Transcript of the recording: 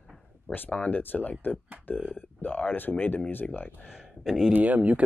responded to like the artist who made the music. Like in EDM, you could